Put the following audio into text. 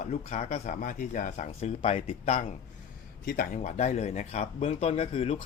ลูกค้าก็สามารถที่จะสั่งซื้อไปติดตั้ง ที่ต่างจังหวัดได้เลยนะครับ เบื้องต้นก็คือลูก